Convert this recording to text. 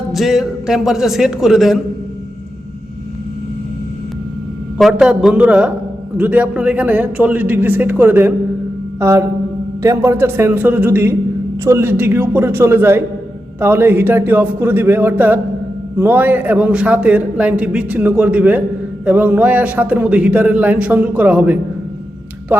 যে temperature set করে দেন, অর্থাৎ বন্ধুরা যদি আপনারা এখানে 40 ডিগ্রি সেট করে দেন আর টেম্পারেচার সেন্সর যদি 40 ডিগ্রি উপরে চলে যায় তাহলে হিটারটি অফ করে দিবে, অর্থাৎ 9 এবং 7-এর লাইনটি বিচ্ছিন্ন করে দিবে এবং 9 আর 7-এর মধ্যে হিটারের লাইন সংযোগ করা হবে। তো।